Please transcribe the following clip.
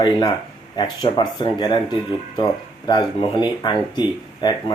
না, 100% গ্যারান্টিযুক্ত রাজমোহনী আংটি।